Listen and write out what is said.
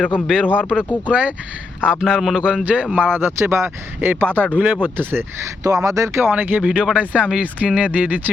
এরকম বের হওয়ার পরে কুকড়ায় আপনার মনে করেন যে মারা যাচ্ছে বা এই পাতা ঢুলে পড়তেছে। তো আমাদেরকে অনেকে ভিডিও পাঠাইছে, আমি স্ক্রিনে দিয়ে দিচ্ছি।